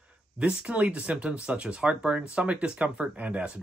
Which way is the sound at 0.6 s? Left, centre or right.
Right.